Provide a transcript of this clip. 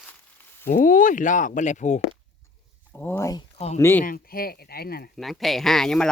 โอ้ย ลอกเบิดเลยผู้ โอ้ย ของ นี่ นางแท้ได้นั่นน่ะ นางแท้ห่ายังมา